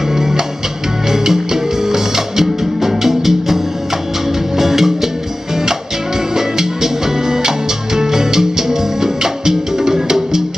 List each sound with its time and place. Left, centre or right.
0.1 s music: centre
6.3 s music: centre